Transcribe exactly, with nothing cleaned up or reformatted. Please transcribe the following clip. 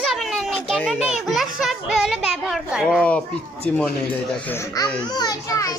যাবে না কেননা এগুলো সব হলো ব্যবহার করা। ও পিচ্চি মনির, এই দেখেন, এই যে।